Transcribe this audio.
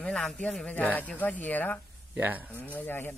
Mới làm tiếp thì bây giờ là chưa có gì rồi đó. Dạ. Ừ, bây giờ hiện.